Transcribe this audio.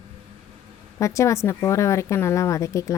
பச்சை வாசனை போகிற வரைக்கும் நல்லா வதக்கிக்கலாம்.